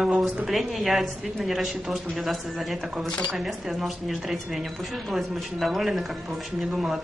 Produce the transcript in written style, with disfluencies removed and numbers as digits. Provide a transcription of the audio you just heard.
Выступления я действительно не рассчитывала, что мне удастся занять такое высокое место. Я знала, что ниже третьего я не опущусь, была этим очень доволен и как бы, в общем, не думала.